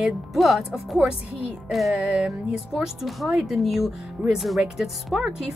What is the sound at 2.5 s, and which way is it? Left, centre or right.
Speech, right.